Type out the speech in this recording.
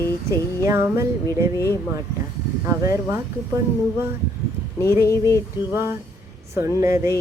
செய்யாமல் விடவே மாட்டார். அவர் வாக்கு பண்ணுவார், நிறைவேற்றுவார், சொன்னதை.